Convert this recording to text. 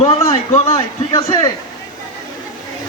গলায় গলায়, ঠিক আছে?